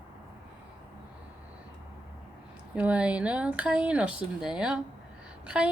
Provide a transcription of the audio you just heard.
이 아이는 카이노스인데요.